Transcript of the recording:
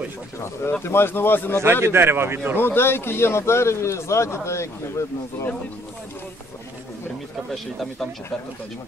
Ти маєш на увазі на дереві? Ззаді дерева від дороги. Ну, деякі є на дереві, ззаді деякі видно зразу. Примітка пише і там, і там четверта точка.